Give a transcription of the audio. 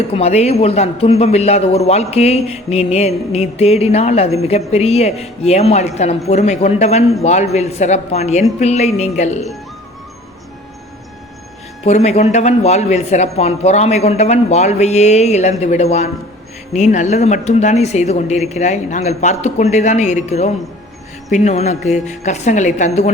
இருக்கும். அதே போல்தான் துன்பம் இல்லாத ஒரு வாழ்க்கையை நீ தேடினால் அது மிகப்பெரிய ஏமாளித்தனம். பொறுமை கொண்டவன் வாழ்வில் சிறப்பான். என் பிள்ளை நீங்கள். பொறுமை கொண்டவன் வாழ்வில் சிறப்பான். பொறாமை கொண்டவன் வாழ்வையே இழந்து விடுவான். நீ நல்லது மட்டும்தானே செய்து கொண்டிருக்கிறாய், நாங்கள் பார்த்து கொண்டே தானே இருக்கிறோம். பின் உனக்கு கஷ்டங்களை தந்து.